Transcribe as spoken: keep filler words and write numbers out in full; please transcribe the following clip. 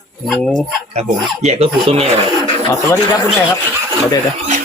โอ้ ครับผมแยกตัวผู้ตัวเมียออก อ๋อสวัสดีครับคุณแม่ครับเดี๋ยวเดี๋ยวเดี๋ยว